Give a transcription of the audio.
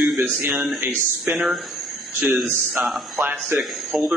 Is in a spinner, which is a plastic holder.